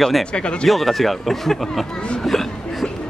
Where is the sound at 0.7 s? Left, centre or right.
Centre.